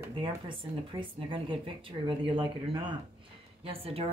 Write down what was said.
The Empress and the Priest, and they're going to get victory whether you like it or not. Yes, the door.